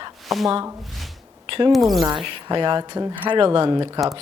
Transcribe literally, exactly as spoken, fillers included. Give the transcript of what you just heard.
Ama tüm bunlar hayatın her alanını kapsıyor.